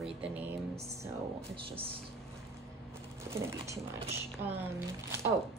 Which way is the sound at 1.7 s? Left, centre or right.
Right.